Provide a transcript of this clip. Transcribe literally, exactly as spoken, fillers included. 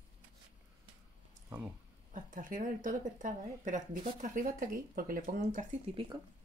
Vamos. Hasta arriba del todo que estaba, ¿eh? Pero digo hasta arriba, hasta aquí, porque le pongo un cacito y pico.